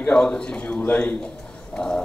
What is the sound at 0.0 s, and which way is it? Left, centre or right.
A man's voice, centre.